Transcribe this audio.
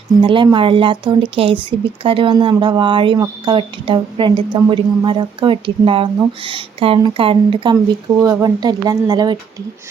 ഇന്നലെ മഴയില്ലാത്തതുകൊണ്ട് KSEBക്കാർ വന്ന് നമ്മുടെ വാഴയും ഒക്കെ വെട്ടിയിട്ട് ഫ്രണ്ടിലത്തെ മുരിങ്ങമരമൊക്കെ വെട്ടിയിട്ടുണ്ടായിരുന്നു. കാരണം കറണ്ട് കമ്പിക്ക് പറഞ്ഞിട്ട് എല്ലാം ഇന്നലെ വെട്ടി.